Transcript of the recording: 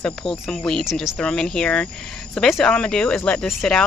So pulled some weeds and just threw them in here. So basically all I'm gonna do is let this sit out.